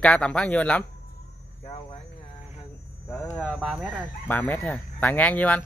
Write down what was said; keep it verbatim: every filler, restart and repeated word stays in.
Cao tầm khoảng nhiêu anh Lắm? Cao khoảng hơn cỡ ba mét anh. ba mét ha. Tàn ngang nhiêu anh?